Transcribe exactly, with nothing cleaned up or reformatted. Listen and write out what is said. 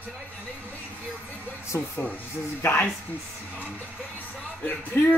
So full, just as you guys can see, it appears.